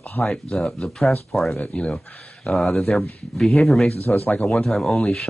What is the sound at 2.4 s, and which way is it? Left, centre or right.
Speech, centre.